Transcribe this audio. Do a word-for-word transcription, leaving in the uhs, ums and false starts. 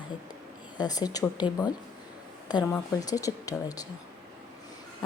आहेत. असे छोटे बॉल थर्माकोलचे चिकटवायचे.